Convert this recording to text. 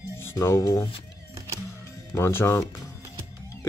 Snovel, Munchomp,